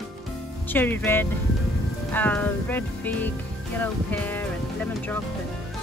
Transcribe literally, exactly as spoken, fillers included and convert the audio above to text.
Cherry red, uh, red fig, yellow pear, and lemon drop, and